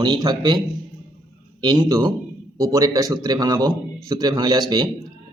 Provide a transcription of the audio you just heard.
থাকবে, ইন্টু উপরেরটা সূত্রে ভাঙাবো, সূত্রে ভাঙালে আসবে।